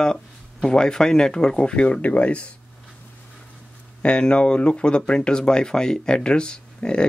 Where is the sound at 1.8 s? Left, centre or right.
Left.